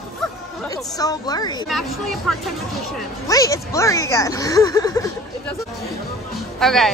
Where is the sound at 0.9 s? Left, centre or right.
Centre.